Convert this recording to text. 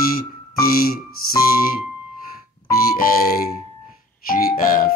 D, C, B, A, G, F.